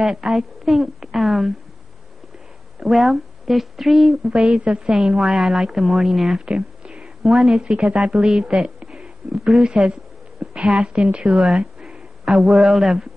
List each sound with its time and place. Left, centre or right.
0.0 s a woman's voice: centre
2.8 s a woman's voice: centre
4.5 s a woman's voice: centre
6.4 s a sound: centre
7.5 s a woman's voice: right
10.4 s a sound: right
10.7 s a woman's voice: right
11.4 s a sound: centre
12.3 s a woman's voice: centre